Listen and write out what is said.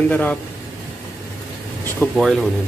अंदर आप इसको बॉयल होने।